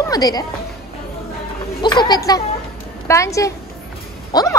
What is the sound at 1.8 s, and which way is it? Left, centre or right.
A woman's voice, centre.